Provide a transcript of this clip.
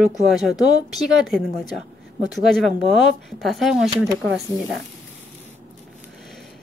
구하셔도 P가 되는 거죠. 뭐 두 가지 방법 다 사용하시면 될 것 같습니다.